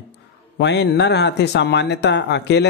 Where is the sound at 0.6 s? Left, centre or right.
Left.